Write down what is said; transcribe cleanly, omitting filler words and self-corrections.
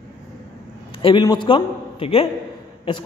Evil मुस्कान, ठीक है।